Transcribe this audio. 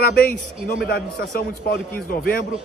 Parabéns em nome da Administração Municipal de 15 de Novembro.